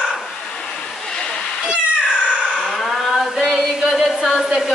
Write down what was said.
Ah, there you go. That sounds like a